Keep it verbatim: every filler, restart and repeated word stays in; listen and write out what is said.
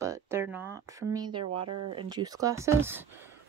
but they're not for me. They're water and juice glasses.